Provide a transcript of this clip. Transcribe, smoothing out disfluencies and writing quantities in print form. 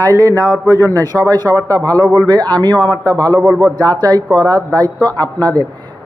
নাইলে নেওয়ার প্রয়োজন নেই। সবাই সবারটা ভালো বলবে, আমিও আমারটা ভালো বলবো। যাচাই করার দায়িত্ব আপনাদের।